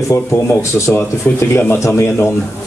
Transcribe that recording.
Folk på mig också sa att du får inte glömma att ta med någon.